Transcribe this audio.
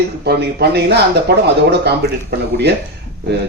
நீங்கள் பண்ணீங்கன்னா அந்த படம் அதோட காம்படிட் பண்ணக்கூடிய.